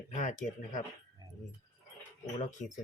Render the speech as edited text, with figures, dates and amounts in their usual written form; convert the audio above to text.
57 นะครับ โอ้ เราขีดเส้น